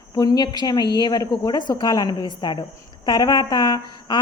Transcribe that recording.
పుణ్యక్షయం అయ్యే వరకు కూడా సుఖాలు అనుభవిస్తాడు. తర్వాత ఆ